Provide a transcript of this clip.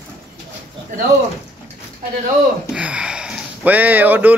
اوئے، او ݙو۔